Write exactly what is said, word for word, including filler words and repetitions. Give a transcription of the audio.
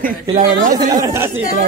Y la verdad, sí, la verdad, sí. La